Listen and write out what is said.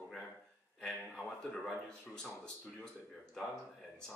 Program, and I wanted to run you through some of the studios that we have done and some